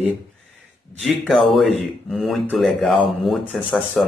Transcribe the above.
Dica hoje muito legal, muito sensacional.